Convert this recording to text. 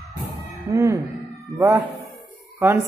वाह, कौन।